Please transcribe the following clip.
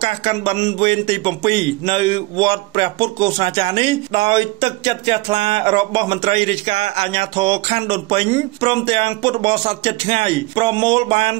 កាសកាន់បិណ្ឌវេនទី7នៅវត្តព្រះពុទ្ធកោស្នាចារ្យនេះ ដោយទឹកចិត្តជ្រះថ្លារបស់មន្ត្រីរាជការអាជ្ញាធរខណ្ឌដូនពេញ ព្រមទាំងពុទ្ធបរិស័ទជិតឆ្ងាយ ប្រមូលបាន។